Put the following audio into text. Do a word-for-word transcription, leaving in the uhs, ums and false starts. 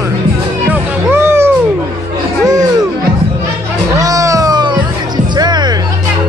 Woo! Woo! Whoa! Look at you turn.